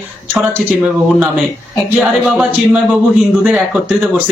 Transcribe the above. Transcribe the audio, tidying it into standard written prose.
ছড়াচ্ছে চিন্ময় বাবুর নামে যে আরে বাবা, চিন্ময় বাবু হিন্দুদের একত্রিত করছে।